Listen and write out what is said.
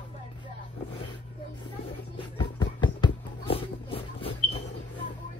Play Cyber Chase Duck Dash.